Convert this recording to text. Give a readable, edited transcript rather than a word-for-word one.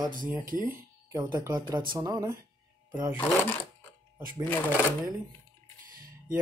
Tecladozinho aqui, que é o teclado tradicional, né? Para jogo. Acho bem legal ele. E